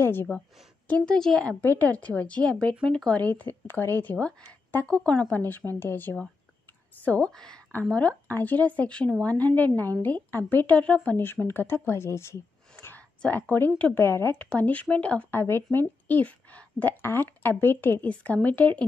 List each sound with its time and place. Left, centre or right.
0.0 s a woman's voice: left
0.8 s a woman's voice: centre
1.6 s a woman's voice: left
5.7 s a woman's voice: left
7.3 s speech: centre
8.3 s a woman's voice: left
11.4 s speech: left
13.2 s a woman's voice: left
14.4 s a woman's voice: left
15.3 s speech: left
16.1 s a woman's voice: left